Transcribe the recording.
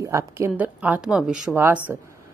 आपके अंदर आत्मविश्वास।